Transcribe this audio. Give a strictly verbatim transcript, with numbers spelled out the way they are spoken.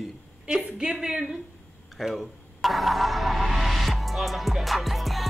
It's giving hell. Oh no, he got.